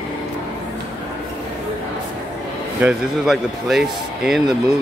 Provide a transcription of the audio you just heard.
Guys, this is like the place in the movie.